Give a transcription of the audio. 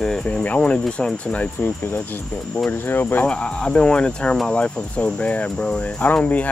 Feel me? I want to do something tonight too, because I just been bored as hell. But I've been wanting to turn my life up so bad, bro. And I don't be